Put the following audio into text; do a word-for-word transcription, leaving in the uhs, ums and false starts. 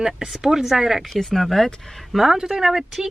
Sports Direct jest nawet. Mam tutaj nawet.